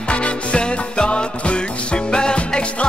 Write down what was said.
C'est un truc super extra.